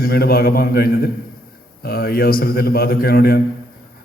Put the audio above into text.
സിനിമയുടെ ഭാഗമാകാൻ കഴിഞ്ഞത്. ഈ അവസരത്തിൽ ബാദുക്കനോട് ഞാൻ